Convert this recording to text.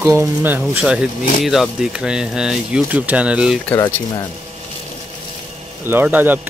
मैं हूं शाहिद मीर, आप देख रहे हैं YouTube channel Karachi man. Lot आज आपके।